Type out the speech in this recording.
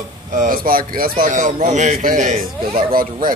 That's why I call him Roger. American Dad. Because like Roger Rabbit.